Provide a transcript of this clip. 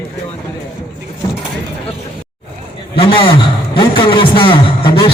ನಮ್ಮ ಯೂತ್ ಕಾಂಗ್ರೆಸ್ನ ಅಧ್ಯಕ್ಷ.